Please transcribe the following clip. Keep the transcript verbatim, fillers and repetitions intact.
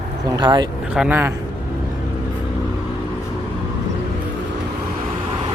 เฟืองท้ายคานหน้า